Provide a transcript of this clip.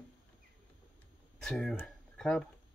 To the cab.